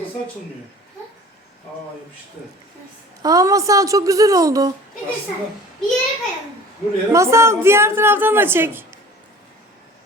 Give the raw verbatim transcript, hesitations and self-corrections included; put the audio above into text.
Nasıl açılmıyor? Aa, yapıştı. Aa Masal çok güzel oldu. Bir de sen bir yere koyalım. Dur yere koyma, Masal diğer taraftan da çek.